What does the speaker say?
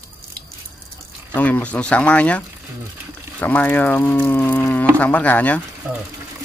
Xong thì sáng mai nhá. Ừ. Sáng mai sang bắt gà nhá. Ờ.